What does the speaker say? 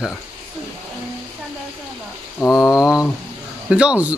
3、3多岁了。哦，那这样子。